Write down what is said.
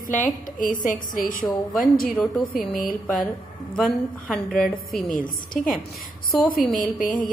Reflect a sex ratio 102 female पर 100 females, ठीक है। 100 फीमेल पे।